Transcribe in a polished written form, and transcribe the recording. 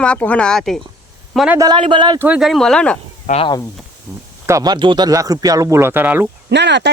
આ પોહન આ તે મને દલાલી બલાલી થોડી ઘણી મળે ને. હા, તમારે જોતા લાખ રૂપિયા આલું, બોલો, તારે આલું? ના ના.